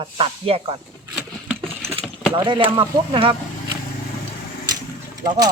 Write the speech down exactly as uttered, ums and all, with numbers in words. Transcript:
ตัดแยกก่อน เราได้แรมมาปุ๊บนะครับ เราก็